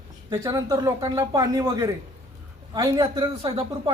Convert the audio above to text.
त्याच्यानंतर लोकांना पाणी वगैरे ऐन यात्रेत सैदापूर.